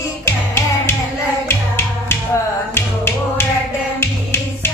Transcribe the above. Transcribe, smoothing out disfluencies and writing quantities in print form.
कहण लग्या। No admission.